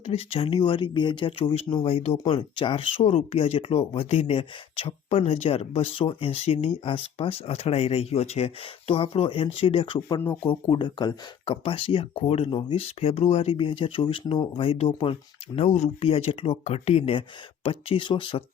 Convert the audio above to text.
30 જાન્યુઆરી 2024નો વાયદો પણ 400 રૂપિયા જેટલો વધીને 56,280ની આસપાસ અથડાઈ રહ્યો છે. તો આપણો એનસીડેક્સ ઉપરનો કોકુડકલ કપાસિયા ખોળનો 20 ફેબ્રુઆરી 2024નો વાયદો પણ 9 રૂપિયા જેટલો ઘટીને 2500.